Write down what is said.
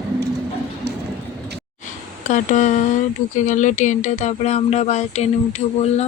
কাটোয়া ঢুকে গেল ট্রেনটা, তারপরে আমরা ট্রেনে উঠে পড়লাম।